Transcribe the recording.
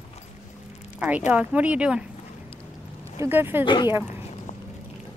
Alright, dog, what are you doing? Do good for the video.